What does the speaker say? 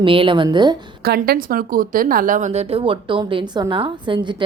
மேலே வந்து condense milk ஊற்று நல்லா வந்துட்டு ஒட்டும் அப்படின்னு சொன்னால் செஞ்சுட்டேன்.